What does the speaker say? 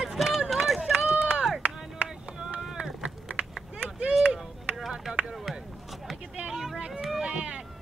Let's go, North Shore! Come on, North Shore! Dig deep! Put your hand out the other way. Look at that erect flag.